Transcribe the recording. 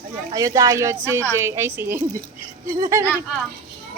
Ayod-ayod si Jay. Ay, si Jay.